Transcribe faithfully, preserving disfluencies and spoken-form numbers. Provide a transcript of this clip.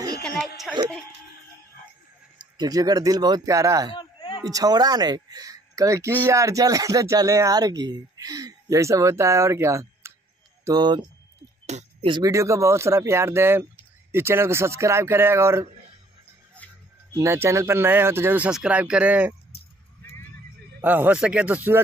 क्योंकि अगर दिल बहुत प्यारा है। ये छौड़ा नहीं कभी की यार चले तो चले यार की, यही सब होता है और क्या। तो इस वीडियो को बहुत सारा प्यार दें, इस चैनल को सब्सक्राइब करें और नए चैनल पर नए हो तो जरूर सब्सक्राइब करें, और हो सके तो सूरज।